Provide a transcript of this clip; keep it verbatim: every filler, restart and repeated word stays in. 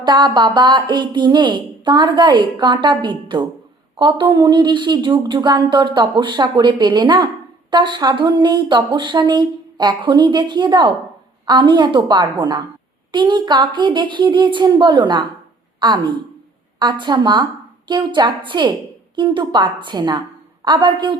তা বাবা এই তিনে তাঁর গায়ে কাঁটা বিদ্ধ। কত মুনি ঋষি যুগ যুগান্তর তপস্যা করে পেলে না, তার সাধন নেই, তপস্যা নেই, এখনই দেখিয়ে দাও, আমি এত পারবো না। তিনি কাকে দেখিয়ে দিয়েছেন বলো না? আমি। আচ্ছা মা, কেউ চাচ্ছে কিন্তু পাচ্ছে না, আবার কেউ।